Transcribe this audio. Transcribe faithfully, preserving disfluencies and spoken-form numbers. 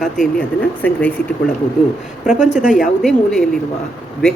ಖಾತೆಯಲ್ಲಿ ಅದನ್ನು ಸಂಗ್ರಹಿಸಿಟ್ಟುಕೊಳ್ಳಬಹುದು. ಪ್ರಪಂಚದ ಯಾವುದೇ ಮೂಲೆಯಲ್ಲಿರುವ ವ್ಯಕ್ತಿ.